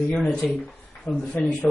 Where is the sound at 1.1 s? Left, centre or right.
Left.